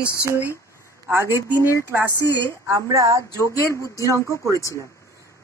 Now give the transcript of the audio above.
নিশ্চয়ই আগের দিনের ক্লাসে আমরা যোগের বুদ্ধির অঙ্ক করেছিলাম।